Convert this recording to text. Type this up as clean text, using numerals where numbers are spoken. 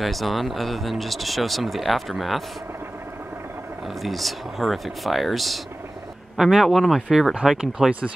Guys on, other than just to show some of the aftermath of these horrific fires. I'm at one of my favorite hiking places.